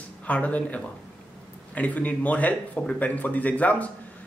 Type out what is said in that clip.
Harder than ever. And if you need more help for preparing for these exams,